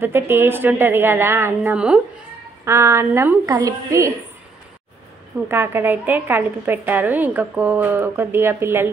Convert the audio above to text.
Taste ఉంటుంది కదా అన్నము. ఆ అన్నం కలిపి ఇంకా అక్కడైతే కలిపి పెట్టారు. ఇంకా కొద్దిగా పిల్లలు.